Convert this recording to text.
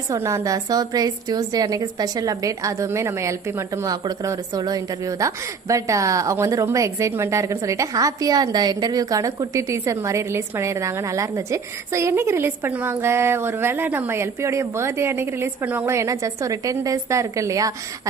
சொன்ன அந்த surprise Tuesday அன்னைக்கு ஸ்பெஷல் அப்டேட், அதுவுமே நம்ம எல்பி மட்டும் கொடுக்குற ஒரு சோலோ இன்டர்வியூ தான். பட் அவங்க வந்து ரொம்ப எக்ஸைட்மெண்ட்டாக இருக்குன்னு சொல்லிட்டு ஹாப்பியாக அந்த இன்டர்வியூக்கான குட்டி டீசர் மாதிரி ரிலீஸ் பண்ணியிருந்தாங்க. நல்லா இருந்துச்சு. ஸோ என்னைக்கு ரிலீஸ் பண்ணுவாங்க? ஒரு வேளை நம்ம எல்பியோடைய பர்த்டே அன்னைக்கு ரிலீஸ் பண்ணுவாங்களோ? ஏன்னா ஜஸ்ட் ஒரு 10 டேஸ் தான் இருக்கு இல்லையா?